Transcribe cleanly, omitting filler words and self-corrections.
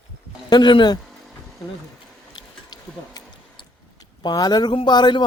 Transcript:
ഷമ്മിയെ? പാലൊഴുകും പാറയിൽ.